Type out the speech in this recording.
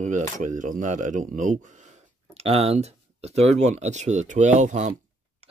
Maybe that's why they done that, I don't know. And the third one, that's for the 12 amp.